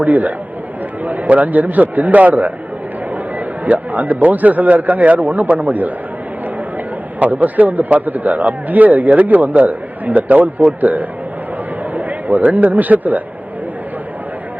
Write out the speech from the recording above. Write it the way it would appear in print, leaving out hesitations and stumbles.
முடியல. ஒரு 5 நிமிஷம் திண்டாடுற. அந்த பவுன்சர்ஸ் எல்லாம் இருக்காங்க, யாரும் ஒன்றும் பண்ண முடியல. அவர் ஃபர்ஸ்டே வந்து பார்த்துட்டு இருக்காரு. அப்படியே இறங்கி வந்தாரு. இந்த டவல் போட்டு ஒரு 2 நிமிஷத்துல.